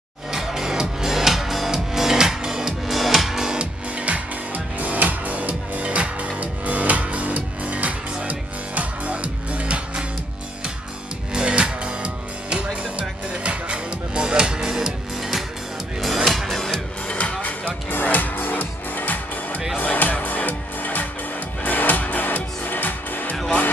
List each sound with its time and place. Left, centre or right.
0.3 s music: centre
3.5 s music: right
11.3 s music: right; by 16.8 s centre
17.1 s music: left